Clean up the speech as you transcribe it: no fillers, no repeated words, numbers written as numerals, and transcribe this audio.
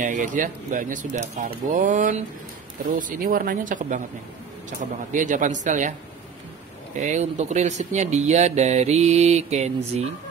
Ya guys ya, bannya sudah karbon. Terus ini warnanya cakep banget nih. Cakep banget, dia Japan style ya. Oke, untuk reel seatnya dia dari Kenzi.